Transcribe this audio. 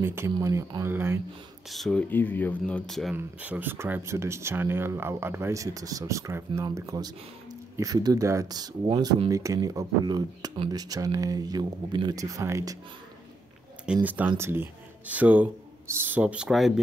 Making money online. So if you have not subscribed to this channel, I will advise you to subscribe now, because if you do that, once we make any upload on this channel, you will be notified instantly. So subscribing.